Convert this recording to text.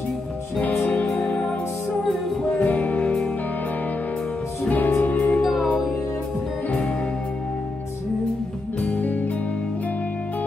She projects in her own sort of way, transmitting all your pain to me.